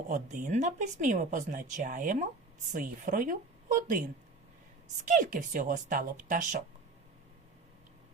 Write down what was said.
1 на письмі ми позначаємо цифрою 1. Скільки всього стало пташок?